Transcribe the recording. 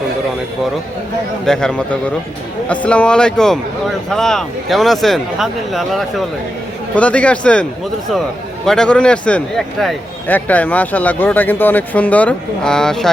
সুন্দর, অনেক বড়, দেখার মতো গরু। আসসালামু আলাইকুম। সালাম। কেমন আছেন? আলহামদুলিল্লাহ, আল্লাহ রাখছে ভালো। কোথা থেকে আসছেন? মধুরচর। কয়টা গরু নিয়ে আসছেন? একটাই। একটাই। মাশাআল্লাহ, গরুটা কিন্তু অনেক সুন্দর।